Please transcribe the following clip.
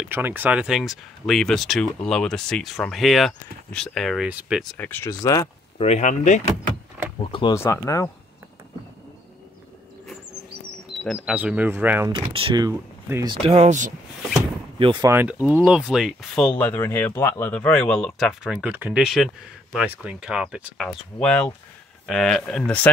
Electronic side of things, levers to lower the seats from here, and just various bits extras there. Very handy. We'll close that now. Then as we move round to these doors, you'll find lovely full leather in here, black leather, very well looked after in good condition. Nice clean carpets as well. In the